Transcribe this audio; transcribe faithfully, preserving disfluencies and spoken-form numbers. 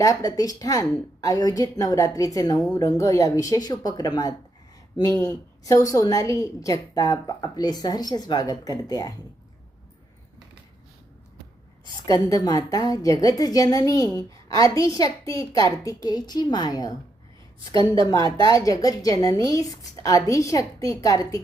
प्रतिष्ठान आयोजित नवरात्रीचे नऊ रंग या विशेष उपक्रमात मी सौ सोनाली जगताप आपले सहर्ष स्वागत करते आहे. स्कंदमाता जगत जननी आदिशक्ती कार्तिकेयची माय. स्कंदमाता जगत जननी आदिशक्ती कार्तिक.